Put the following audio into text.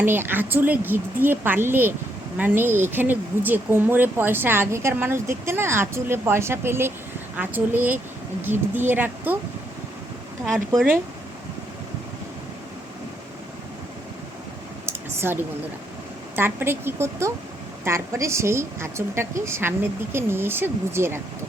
মানে আঁচলে গিঁট দিয়ে পারলে, মানে এখানে গুজে কোমরে পয়সা, আগেকার মানুষ দেখতে না আঁচলে পয়সা পেলে আঁচলে গিঁট দিয়ে রাখতো। তারপরে সরি বন্ধুরা, তারপরে কি করতো, তারপরে সেই আঁচলটাকে সামনের দিকে নিয়ে এসে গুজে রাখতো।